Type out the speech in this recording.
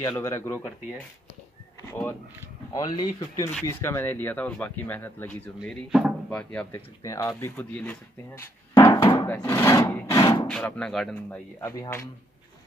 Aloe vera grow करती है। और ओनली 15 रुपीज़ का मैंने लिया था और बाकी मेहनत लगी जो मेरी। और बाकी आप देख सकते हैं, आप भी खुद ये ले सकते हैं, पैसे बनाइए और अपना गार्डन बनाइए। अभी हम।